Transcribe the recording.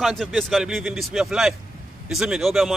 Concept basically believe in this way of life. You see mi? The obeah man.